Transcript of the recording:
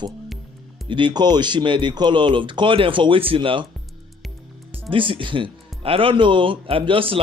For? You dey call Osimhen, they call all of call them for waiting now. This I don't know. I'm just.